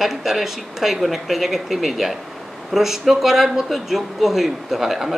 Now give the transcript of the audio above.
ছাড়ি তাহলে শিক্ষাই কোন একটা জায়গায় থেমে যায়। প্রশ্ন করার মতো যোগ্য হয়ে উঠতে হয়। আমার।